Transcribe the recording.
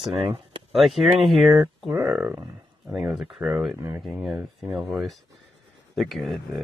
Listening. I like hearing you hear. I think it was a crow mimicking a female voice. They're good, but.